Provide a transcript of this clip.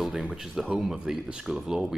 Building, which is the home of the School of Law. We